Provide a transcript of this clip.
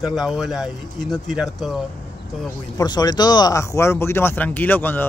La bola y no tirar todo winner. Por sobre todo a jugar un poquito más tranquilo cuando